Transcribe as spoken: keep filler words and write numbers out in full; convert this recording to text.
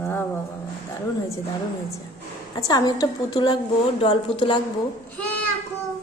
বাহ বাহ বাহ, দারুণ হয়েছে, দারুণ হয়েছে। আচ্ছা, আমি একটা পুতুল আঁকবো, ডল পুতুল আঁকবো। হ্যাঁ, আঁকো।